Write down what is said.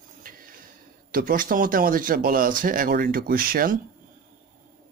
তো প্রশ্ন মতে আমাদের যেটা বলা আছে, according to question.